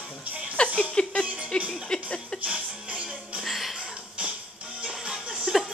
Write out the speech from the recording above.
I can't take it.